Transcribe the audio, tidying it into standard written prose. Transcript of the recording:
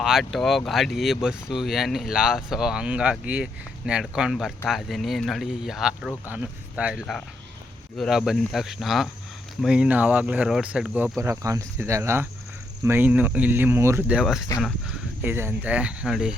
Auto, ಗಾಡಿ, bus ಏನಿಲ್ಲ. So ಹಂಗಾಗಿ ನಡ್ಕೊಂಡು ಬರ್ತಾ ಇದ್ದೀನಿ. ನೋಡಿ, ಯಾರೂ ಕಾಣಿಸ್ತಾ ಇಲ್ಲ. ದೂರ ಬಂದ ತಕ್ಷಣ ಮೈನ್ ಆವಾಗಲೇ ರೋಡ್ ಸೈಡ್ ಗೋಪುರ ಕಾಣಿಸ್ತಿದೆಯಲ್ಲ, ಮೈನು ಇಲ್ಲಿ ಮೂರು ದೇವಸ್ಥಾನ ಇದೆ ಅಂತೆ ನೋಡಿ.